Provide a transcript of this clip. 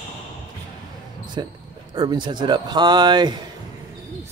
Irving sets it up high.